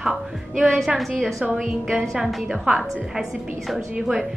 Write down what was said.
好，因为相机的收音跟相机的画质还是比手机会。